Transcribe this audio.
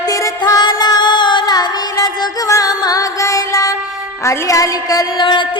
तीर्थाला ओ लावीला जोगवा मागायला. आली आली कल्लोळ.